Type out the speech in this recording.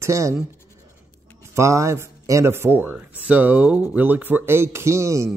10, 5, and a 4. So we'll look for a king.